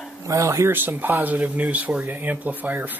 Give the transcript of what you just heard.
Well, here's some positive news for you, amplifier